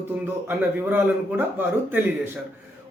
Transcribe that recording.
జరుగుతుందో అన్న వివరాలను కూడా వారు తెలియజేశారు.